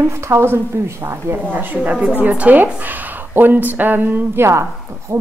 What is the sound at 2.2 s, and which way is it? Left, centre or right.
A woman's voice, right.